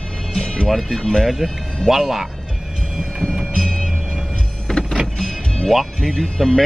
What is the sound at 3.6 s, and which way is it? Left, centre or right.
Train, centre.